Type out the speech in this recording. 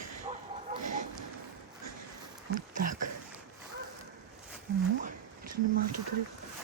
От так. Ну, чи нема тут риб?